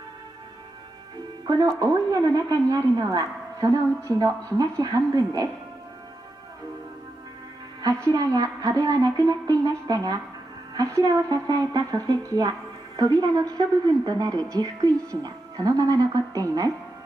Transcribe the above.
この覆屋の中にあるのはそのうちの東半分です。柱や壁はなくなっていましたが、柱を支えた礎石や扉の基礎部分となる地覆石がそのまま残っています。